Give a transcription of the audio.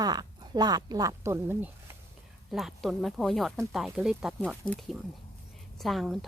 ากลาดต้นมันนี่ ลาดต้นมัน พอยอดมันตายก็เลยตัดยอดมันถิ่มนี่ ซ่างมันเถ